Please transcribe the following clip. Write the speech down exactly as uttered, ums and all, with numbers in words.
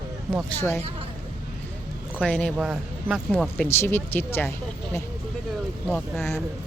หมวกสวย ข่อยนี่บ่มักหมวกเป็นชีวิตจิตใจนี่ หมวกงาม